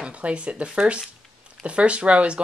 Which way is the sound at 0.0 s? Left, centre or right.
Centre.